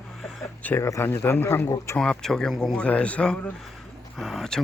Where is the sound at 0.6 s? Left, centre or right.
Left.